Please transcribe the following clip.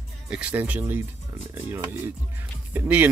Extension lead, and you know, it near.